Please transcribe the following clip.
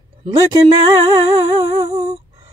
Looking out.